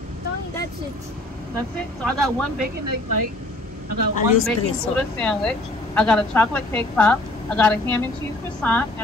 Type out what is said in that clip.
That's it. That's it. So I got one bacon egg light. I got one bacon Gouda sandwich. I got a chocolate cake pop. I got a ham and cheese croissant.